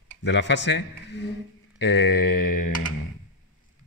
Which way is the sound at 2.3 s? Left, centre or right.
Left.